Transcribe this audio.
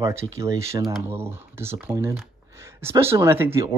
Articulation, I'm a little disappointed. Especially when I think the